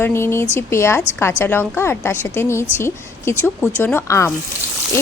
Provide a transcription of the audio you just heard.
নিয়ে নিয়েছি পেঁয়াজ, কাঁচা লঙ্কা, আর তার সাথে নিয়েছি কিছু কুচনো আম।